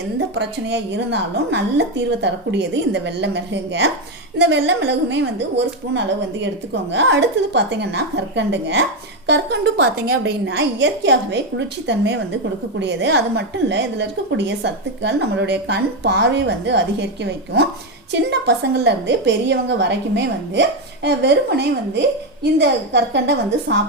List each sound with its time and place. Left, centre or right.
0.3 s a woman's voice: right